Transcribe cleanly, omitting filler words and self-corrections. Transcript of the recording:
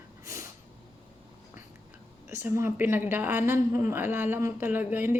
Sa mga pinagdaanan mo, maalala mo talaga, hindi.